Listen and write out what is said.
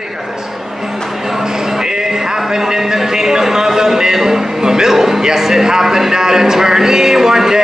It happened in the kingdom of the middle. The middle? Yes, it happened at a tourney one day.